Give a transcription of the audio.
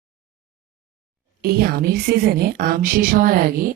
এই আমের সিজনে আম শেষ হওয়ার আগে।